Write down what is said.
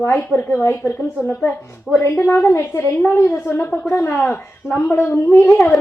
வாய்ப்பு இருக்கு, வாய்ப்பு இருக்குன்னு சொன்னப்ப ஒரு 2 நாள் தான் நடிச்சேன். 2 நாள் இதை சொன்னப்ப கூட நான் நம்மளை உண்மையிலேயே அவர்.